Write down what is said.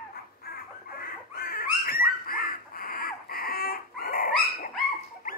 (no speech)